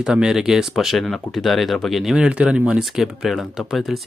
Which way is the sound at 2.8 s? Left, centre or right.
Centre.